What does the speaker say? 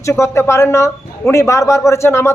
কিছু করতে পারেন না। উনি বারবার করেছেন আমার।